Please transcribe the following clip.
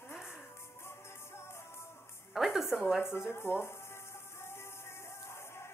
I like the silhouettes, those are cool.